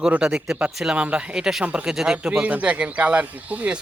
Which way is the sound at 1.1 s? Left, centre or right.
Right.